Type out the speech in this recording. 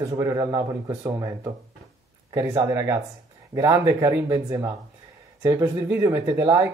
Superiore al Napoli in questo momento. Che risate, ragazzi. Grande Karim Benzema. Se vi è piaciuto il video mettete like.